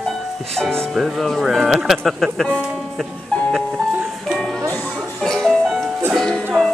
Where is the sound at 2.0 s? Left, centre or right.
Centre.